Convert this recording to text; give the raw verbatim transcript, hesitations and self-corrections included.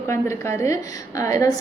உட்காந்துருக்காரு. ஏதாவது.